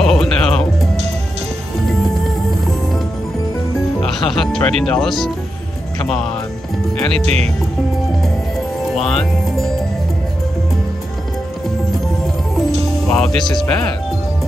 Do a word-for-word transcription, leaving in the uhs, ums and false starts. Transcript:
Oh no. Uh, twenty dollars? Come on. Anything. One. Wow, this is bad.